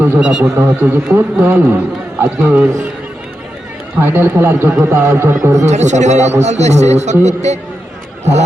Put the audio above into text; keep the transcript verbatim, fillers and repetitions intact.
উত্তেজনাপূর্ণ হচ্ছে যে কোন দল আজকে ফাইনাল খেলার যোগ্যতা অর্জন করবে, সেটা বলা মুশকিল হয়ে উঠছে। খেলা।